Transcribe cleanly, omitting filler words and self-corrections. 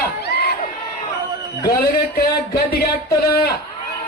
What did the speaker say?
ಗದಗಕ್ಕ ಗದ್ದಿಗೆ ಆಗ್ತದ.